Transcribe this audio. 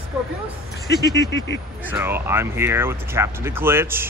Scorpios? So I'm here with the Captain of Glitch.